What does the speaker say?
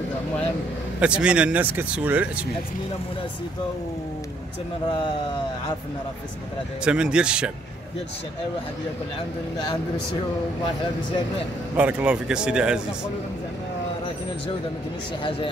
المهم اثمنه، الناس كتسول على الاثمنه. اثمنه مناسبة، والثمن راه عارف ان راه فيسبوك راه داير الثمن ديال الشعب، ديال الشعب، اي واحد ياكل عنده اللي ما عنده شي، ومرحبا بالجميع. بارك الله فيك السيدي عزيز. نقولوا لهم زعما راه كاينه الجودة، ما كاينش شي حاجة.